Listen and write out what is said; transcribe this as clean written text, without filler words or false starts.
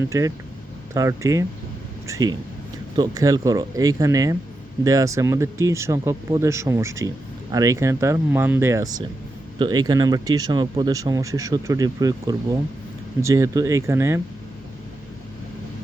133। তো খেয়াল করো, এইখানে দেয়া আছে আমাদের টি সংখ্যক পদের সমষ্টি, আর এইখানে তার মান দেয়া আছে। তো এইখানে আমরা টি সংখ্যক পদের সমষ্টির সূত্রটি প্রয়োগ করব। যেহেতু এইখানে।